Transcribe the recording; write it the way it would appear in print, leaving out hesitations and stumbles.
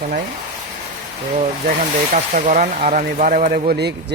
নাই। তো যেখান থেকে কাজটা করান, আর আমি বারে বারে বলি যে।